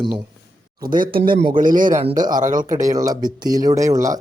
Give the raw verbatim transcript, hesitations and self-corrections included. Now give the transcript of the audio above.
ഹൃദയത്തിന്റെ മുകളിലെ രണ്ട് അറകൾക്കിടയിലുള്ള ഭിത്തിയിലൂടെയുള്ള.